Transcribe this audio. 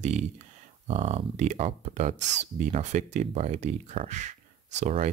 the app that's been affected by the crash. So right